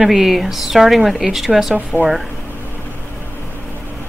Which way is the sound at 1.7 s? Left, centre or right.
Right.